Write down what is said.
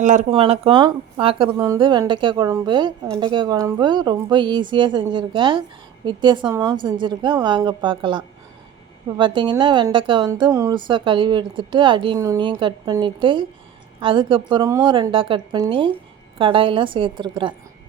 எல்லாருக்கும் வணக்கம். பார்க்குறது வந்து வெண்டைக்காய் குழம்பு. வெண்டைக்காய் குழம்பு ரொம்ப ஈஸியாக செஞ்சுருக்கேன், வித்தியாசமாகவும் செஞ்சுருக்கேன். வாங்க பார்க்கலாம். இப்போ பார்த்திங்கன்னா வெண்டைக்காய் வந்து முழுசாக கழுவி எடுத்துகிட்டு அடி நுனியும் கட் பண்ணிவிட்டு அதுக்கப்புறமும் ரெண்டாக கட் பண்ணி கடாயில் சேர்த்துருக்குறேன்.